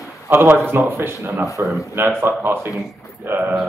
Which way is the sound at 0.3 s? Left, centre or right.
Right.